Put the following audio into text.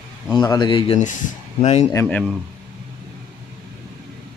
Ang nakalagay dyan is 9 mm.